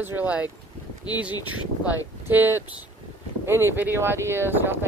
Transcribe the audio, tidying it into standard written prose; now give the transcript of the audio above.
Or like easy like tips, any video ideas y'all think.